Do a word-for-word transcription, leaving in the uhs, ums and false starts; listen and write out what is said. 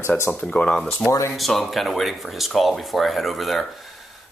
Had something going on this morning, so I'm kind of waiting for his call before I head over there.